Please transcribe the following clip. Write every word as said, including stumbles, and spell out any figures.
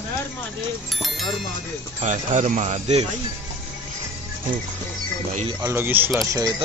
हर हर महादेव। हर हर महादेव। भाई अलग ही स्लश है।